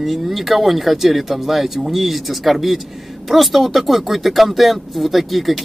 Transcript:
Никого не хотели там, знаете, унизить, оскорбить. Просто вот такой какой-то контент, вот такие какие.